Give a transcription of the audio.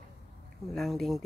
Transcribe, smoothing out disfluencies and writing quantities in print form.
กำลังเด้ง